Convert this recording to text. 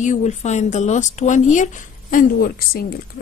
You will find the last one here and work single crochet.